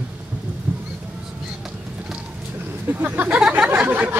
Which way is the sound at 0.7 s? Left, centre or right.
Right.